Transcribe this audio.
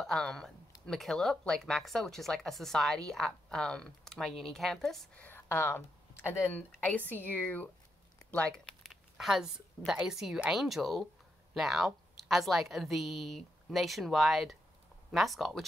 MacKillop, like Maxa, which is like a society at my uni campus. And then ACU like has the ACU Angel now as like the nationwide mascot, which